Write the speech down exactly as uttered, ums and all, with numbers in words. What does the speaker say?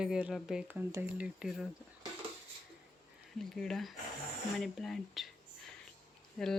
ಎಲ್ಲ ಬೇಕಂತ ಇಲ್ಲಿ ಇಟ್ಟಿರೋದು. ಗಿಡ, ಮನಿ ಪ್ಲ್ಯಾಂಟ್ ಎಲ್ಲ.